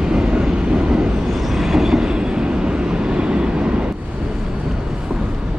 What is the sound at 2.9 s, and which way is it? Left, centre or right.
Vehicle, right.